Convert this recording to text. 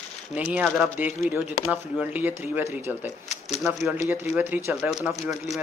नहीं है। अगर आप देख भी रहे हो जितना फ्लुएंटली ये 3x3 चलता है, जितना फ्लुएंटली ये 3x3 चल रहा है उतना फ्लुएंटली मैं।